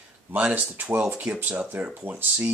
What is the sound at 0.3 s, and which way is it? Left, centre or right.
Speech, right.